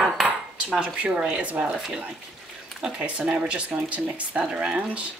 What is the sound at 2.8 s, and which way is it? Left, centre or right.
Speech, centre.